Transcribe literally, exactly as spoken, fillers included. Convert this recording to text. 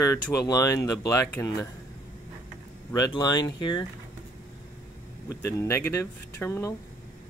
To align the black and red line here with the negative terminal.